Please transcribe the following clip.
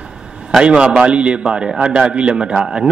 အဲဒီမှာပါဠိလေးပါတယ်။ အတ္တကိလမထအန